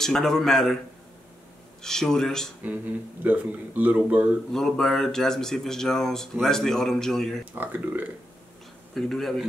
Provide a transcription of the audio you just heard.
Mind Over Matter, Shooters. Mm-hmm. Definitely. Little Bird. Little Bird, Jasmine Cephas Jones, Leslie Odom Jr. I could do that. We can do that.